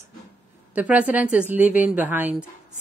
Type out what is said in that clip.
The president is leaving behind.